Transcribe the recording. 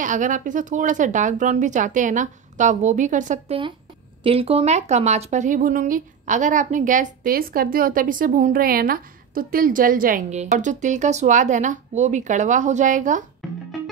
अगर आप इसे थोड़ा सा डार्क ब्राउन भी चाहते हैं ना तो आप वो भी कर सकते हैं। तिल को मैं कम आंच पर ही भूनूंगी। अगर आपने गैस तेज़ कर दी और तब इसे भून रहे हैं ना तो तिल जल जाएंगे और जो तिल का स्वाद है ना वो भी कड़वा हो जाएगा।